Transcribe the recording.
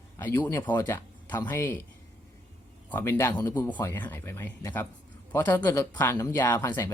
อายุเนี่ยพอจะทำให้ ความเป็นด่างของเนื้อปูนปกหอยเนี่ยหายไปไหมนะครับ เพราะถ้าเกิดเราผ่านน้ำยาผ่านแสง